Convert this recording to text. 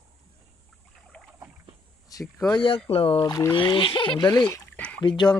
Si Kuya Clovis. Ang dali. Video.